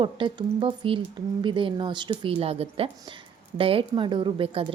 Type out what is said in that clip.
ಹೊಟ್ಟೆ ತುಂಬ ಫೀಲ್ ತುಂಬಿದೆ ಅನ್ನೋ ಅಷ್ಟು ಫೀಲ್ ಆಗುತ್ತೆ. ಡಯಟ್ ಮಾಡೋರು ಬೇಕಾದರೆ.